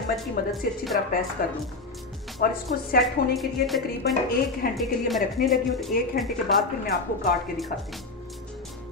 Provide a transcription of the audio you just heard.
चम्मच की मदद से अच्छी तरह प्रेस कर दूँ और इसको सेट होने के लिए तकरीबन 1 घंटे के लिए मैं रखने लगी हूँ। तो 1 घंटे के बाद फिर मैं आपको काट के दिखाती हूँ।